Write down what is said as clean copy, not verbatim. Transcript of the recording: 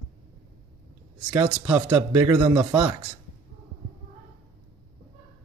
Scout's puffed up bigger than the fox.